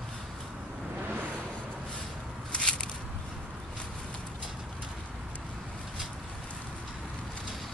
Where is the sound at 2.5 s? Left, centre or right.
Left.